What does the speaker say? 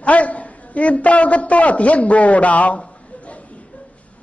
哎，𪜶兜阁住伫咧五楼。